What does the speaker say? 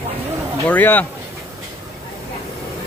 বঢ়িয়া।